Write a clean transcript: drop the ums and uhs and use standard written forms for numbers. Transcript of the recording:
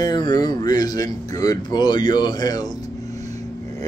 Error isn't good for your health.